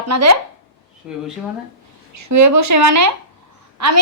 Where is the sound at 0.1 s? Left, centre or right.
Right.